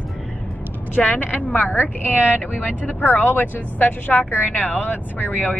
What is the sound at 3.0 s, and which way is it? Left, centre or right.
Speech, left.